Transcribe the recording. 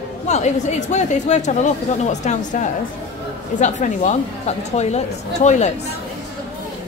Well, it's worth to have a look. I don't know what's downstairs. Is that for anyone? Is that the toilets? Toilets.